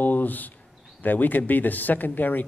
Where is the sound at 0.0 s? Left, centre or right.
Left.